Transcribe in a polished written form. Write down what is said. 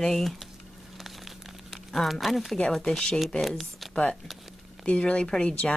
I don't forget what this shape is, but these really pretty